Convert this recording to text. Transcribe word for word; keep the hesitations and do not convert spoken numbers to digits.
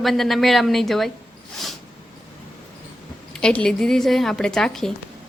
પોરબંદરના મેળામાં નહીં જવાય. એટલી દીધી છે, આપણે ચાખી.